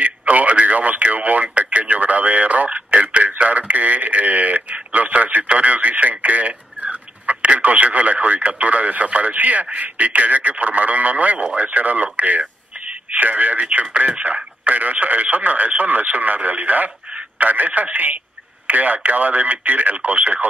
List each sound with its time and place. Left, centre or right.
0.0 s radio: right
3.4 s speech: right
14.2 s speech: right